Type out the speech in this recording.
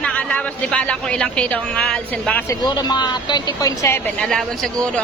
Ng allowance, di pa alam kung ilang kilo ang aalisin. Baka siguro mga 20.7 allowance siguro.